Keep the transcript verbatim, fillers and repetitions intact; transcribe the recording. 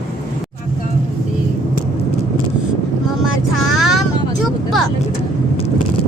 काका होते. मम्मा, थांब, चुप.